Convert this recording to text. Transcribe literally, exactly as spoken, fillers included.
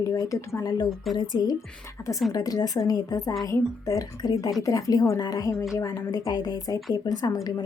Video आहे तो तुम्हाला लवकरच येईल. आता संक्रांतीचा सण येतच आहे, तर खरेदीदारी तर आपली होणार आहे. म्हणजे वाणामध्ये काय द्यायचं आहे ते पण सामग्री मला.